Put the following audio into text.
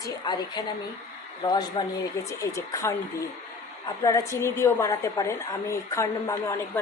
আর এখানে আমি রস বানিয়ে রেখেছি এই যে খান্ড দিয়ে। আপনারা চিনি দিয়েও বানাতে পারেন। আমি খান্ড আমি অনেকবার।